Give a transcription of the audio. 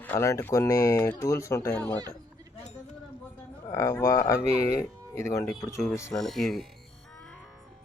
అలాంటి కొన్ని టూల్స్ ఉంటాయన్నమాట. అవి ఇదిగోండి ఇప్పుడు చూపిస్తున్నాను ఇవి.